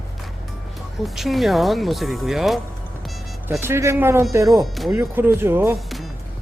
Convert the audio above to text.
후측면 모습이고요. 자, 700만원대로 올뉴 크루즈.